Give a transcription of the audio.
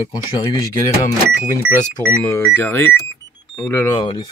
Quand je suis arrivé, j'ai galéré à me trouver une place pour me garer. Oh là là, les